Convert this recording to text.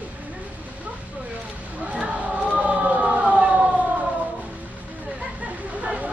울었어요. 네.